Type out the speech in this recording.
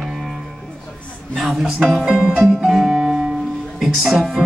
Now there's nothing to eat except for